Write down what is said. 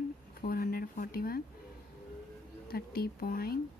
441, 30.